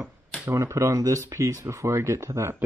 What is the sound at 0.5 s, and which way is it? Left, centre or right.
Speech, right.